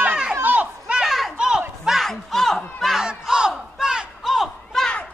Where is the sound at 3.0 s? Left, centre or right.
Centre.